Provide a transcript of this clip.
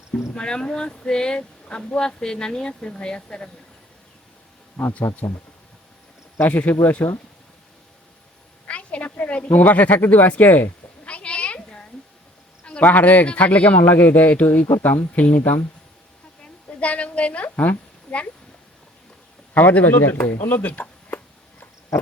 আমার আম্মু আছে, আব্বু আছে, নানি আছে, ভাই আছে আর আমি। আচ্ছা আচ্ছা, তাই এসো, শেরপুর এসো। আইসেন আপনারা। তোমাকে বাসায় থাকতে দিব আজকে? পাহাড়ে থাকলে কেমন লাগে এটা একটু ই করতাম, ফিল নিতাম। হ্যাঁ, খাবার দেবা কি রাত্রে? অন্যদিন।